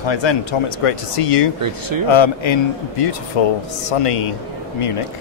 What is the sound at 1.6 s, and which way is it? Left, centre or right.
Speech, right.